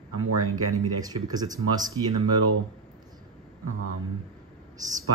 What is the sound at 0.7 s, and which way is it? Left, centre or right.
Speech, centre.